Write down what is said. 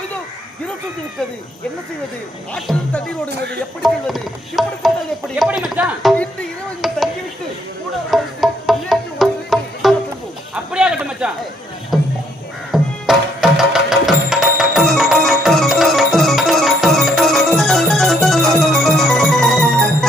இரவு விட்டது. என்ன செய்வது? ஆற்றில் தண்ணீர் ஓடுகிறது. எப்படி செல்வது? இப்படி சென்றால் எப்படி? எப்படி மச்சான்? இன்று இரவு இங்கு தங்கிவிட்டு கூட நேற்று ஓய்விட்டு செல்வோம். அப்படியே ஆகட்டும் மச்சான்.